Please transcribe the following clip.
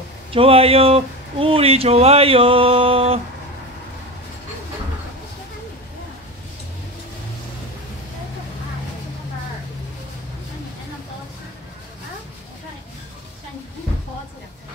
좋아요, 우리 좋아요.